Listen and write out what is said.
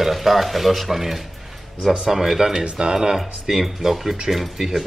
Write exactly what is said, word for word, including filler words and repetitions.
Taka došla mi je za samo jedanaest dana, s tim da uključujem tih.